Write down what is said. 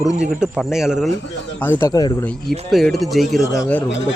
புரிஞ்சுக்கிட்டு பண்ணையாளர்கள் அதுக்கு தக்கன எடுக்கணும். இப்போ எடுத்து ஜெயிக்கிறது தாங்க ரொம்ப.